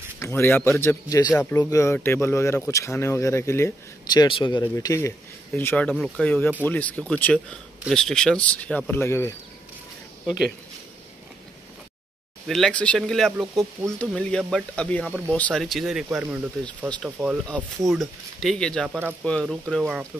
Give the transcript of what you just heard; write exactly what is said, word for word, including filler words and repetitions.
और यहाँ पर जब जैसे आप लोग टेबल वगैरह कुछ खाने वगैरह के लिए चेयर्स वगैरह भी, ठीक है। इन शॉर्ट हम लोग का ये हो गया पूल। इसके कुछ रिस्ट्रिक्शंस यहाँ पर लगे हुए, ओके। रिलैक्सेशन के लिए आप लोग को पूल तो मिल गया, बट अभी यहाँ पर बहुत सारी चीज़ें रिक्वायरमेंट होती है। First of all food, ठीक है, जहाँ पर आप रुक रहे हो वहाँ पे।